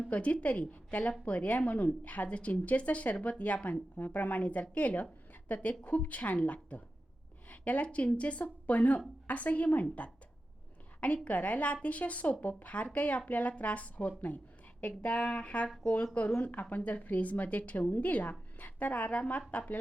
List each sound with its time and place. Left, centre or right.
0.1 s a woman's voice: left
11.0 s a woman's voice: left